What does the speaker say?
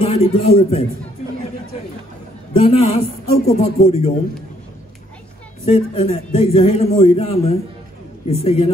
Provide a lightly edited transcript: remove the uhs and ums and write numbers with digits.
Daar die blauwe pet. Daarnaast, ook op accordeon, zit deze hele mooie dame. Je zegt je.